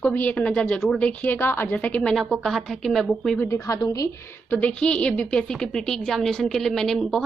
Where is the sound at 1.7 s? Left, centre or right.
Left.